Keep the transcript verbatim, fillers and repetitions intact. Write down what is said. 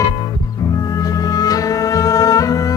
(no speech)